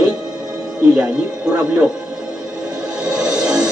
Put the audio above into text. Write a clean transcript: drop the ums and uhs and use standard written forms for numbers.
И Леонид Куравлев.